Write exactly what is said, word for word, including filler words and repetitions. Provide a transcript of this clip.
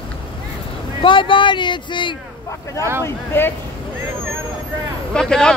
Bye-bye, Nancy. Fucking ugly bitch. Fucking ugly.